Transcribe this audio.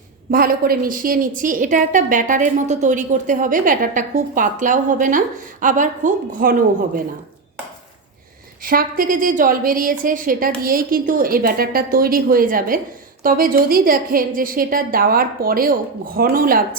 ভালো করে মিশিয়ে নিচ্ছি। এটা একটা ব্যাটারের মতো তৈরি করতে হবে। ব্যাটারটা খুব পাতলাও হবে না, আবার খুব ঘনও হবে না। শাক থেকে যে জল বেরিয়েছে সেটা দিয়েই কিন্তু এই ব্যাটারটা তৈরি হয়ে যাবে। তবে যদি দেখেন যে সেটা দেওয়ার পরেও ঘন লাগছে,